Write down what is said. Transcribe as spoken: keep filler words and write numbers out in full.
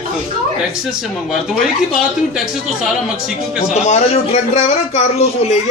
Texas से मंगवाया तो वही की बात हुई, टेक्सास तो सारा मेक्सिको के साथ। तुम्हारा जो ट्रक ड्राइवर है कार्लोस, वो ले गया।